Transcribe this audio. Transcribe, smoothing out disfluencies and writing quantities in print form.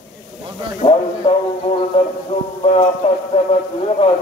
ولتنظر نفس ما قدمت لغد.